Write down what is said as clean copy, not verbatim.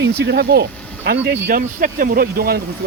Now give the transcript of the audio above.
인식을 하고 강제 지점 시작점으로 이동하는 걸 볼 수가.